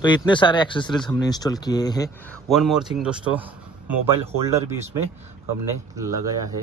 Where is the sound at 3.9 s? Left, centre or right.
Right.